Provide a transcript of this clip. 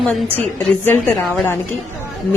మంచి రిజల్ట్ రావడానికి.